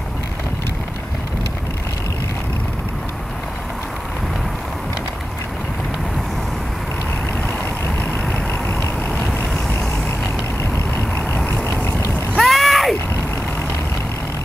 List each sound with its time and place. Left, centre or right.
8.0 s vehicle: left
11.1 s vehicle: left
12.4 s boat: centre